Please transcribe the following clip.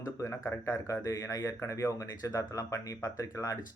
வந்து பார்த்தீங்கன்னா கரெக்டாக இருக்காது. ஏன்னா ஏற்கனவே அவங்க நிச்சயதார்த்தம்லாம் பண்ணி பத்திரிக்கைலாம் அடிச்சு.